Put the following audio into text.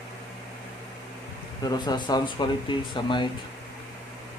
Pero sa sounds quality, sa mic,